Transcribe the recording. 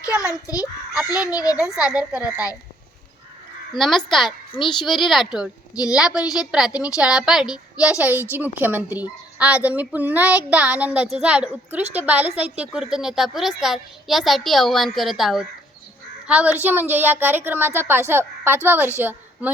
मुख्यमंत्री आपले निवेदन सादर करत आहे. नमस्कार, मी ईश्वरी राठोड, जिल्हा परिषद प्राथमिक शाळा पारडी या शाळेची मुख्यमंत्री. आज आम्ही पुन्हा एकदा आनंदाचे झाड उत्कृष्ट बालसाहित्य कृतज्ञता पुरस्कार यासाठी आव्हान करत आहोत. हा वर्ष म्हणजे या कार्यक्रमाचा पाचवा वर्ष.